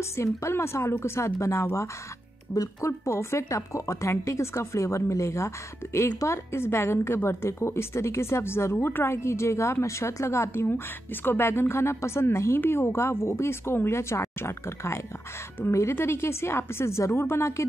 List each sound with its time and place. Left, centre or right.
0.0 s a woman's voice: left
2.5 s speech: left
3.1 s a woman's voice: left